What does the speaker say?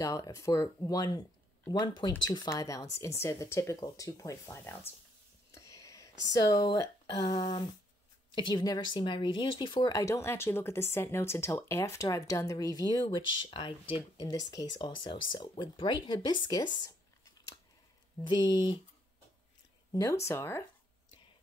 For 1.25 ounce instead of the typical 2.5 ounce. So if you've never seen my reviews before, I don't actually look at the scent notes until after I've done the review, which I did in this case also. So with Bright Hibiscus, the notes are